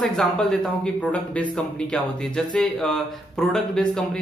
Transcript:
Example देता हूं कि product based company क्या होती है। जैसे product based company.